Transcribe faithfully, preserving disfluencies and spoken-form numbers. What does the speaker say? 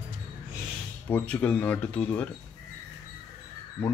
Portugal நாட்டு தூதுவர்.